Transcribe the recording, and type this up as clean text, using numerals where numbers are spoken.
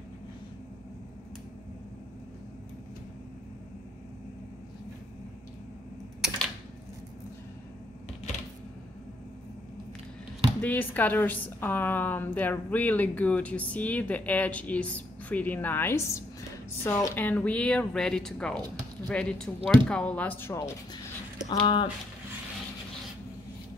These cutters, they're really good. You see the edge is pretty nice. So, and we are ready to go, ready to work our last row.